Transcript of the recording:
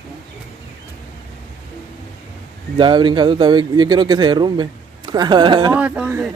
Ya brincando tal vez. Yo quiero que se derrumbe. No, ¿dónde?